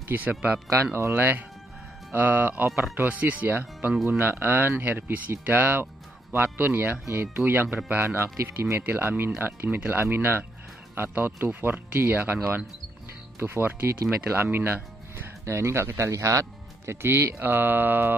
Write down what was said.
Disebabkan oleh overdosis ya, penggunaan herbisida watun ya, yaitu yang berbahan aktif dimetilamina atau 2,4-D ya kan kawan, 2,4-D dimetilamina. Nah, ini kalau kita lihat, jadi